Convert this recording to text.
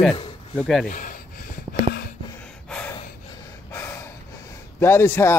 Look at it. That is how.